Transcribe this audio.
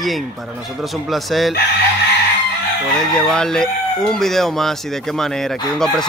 Bien, para nosotros es un placer poder llevarle un video más y de qué manera. Aquí vengo a presentar.